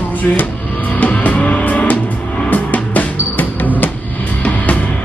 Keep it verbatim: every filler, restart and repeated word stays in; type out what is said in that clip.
Changer.